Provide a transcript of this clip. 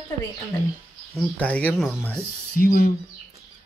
Ándale. ¿Un Tiger normal? Sí, güey.